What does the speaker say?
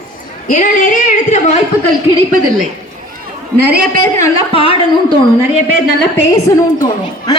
ஏன்னா நிறைய இடத்துல வாய்ப்புகள் கிடைப்பதில்லை. நிறைய பேருக்கு நல்லா பாடணும்னு தோணும், நிறைய பேர் நல்லா பேசணும்னு தோணும். ஆனா